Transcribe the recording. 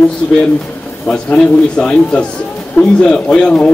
Loszuwerden, weil es kann ja wohl nicht sein, dass euer Haus.